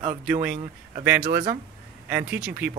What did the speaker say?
Of doing evangelism and teaching people.